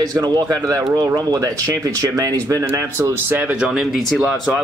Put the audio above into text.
Is going to walk out of that Royal Rumble with that championship, man. He's been an absolute savage on MDT Live, so I